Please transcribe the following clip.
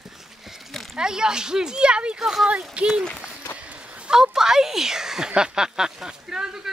Ai, hostia, biko jauekin. Aupa, ai!